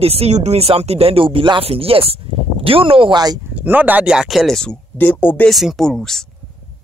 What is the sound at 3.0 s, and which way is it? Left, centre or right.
Speech, right.